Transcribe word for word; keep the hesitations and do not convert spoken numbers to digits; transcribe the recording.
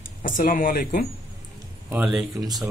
আসসালামু আলাইকুম। ওয়ালাইকুম সালাম।